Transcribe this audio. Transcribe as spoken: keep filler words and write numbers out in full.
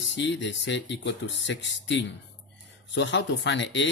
C, they say equal to sixteen. So how to find the A?